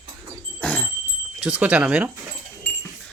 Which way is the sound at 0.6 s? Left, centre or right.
Centre.